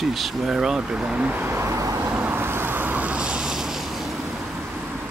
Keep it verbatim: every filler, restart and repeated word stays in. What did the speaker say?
Is where I belong.